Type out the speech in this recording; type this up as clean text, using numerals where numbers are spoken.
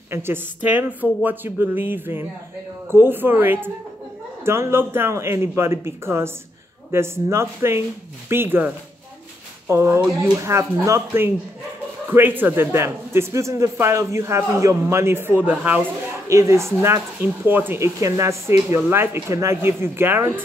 And just stand for what you believe in. Go for it. Don't look down on anybody because there's nothing bigger or you have nothing greater than them. Disputing the fact of you having your money for the house, it is not important. It cannot save your life. It cannot give you guarantee.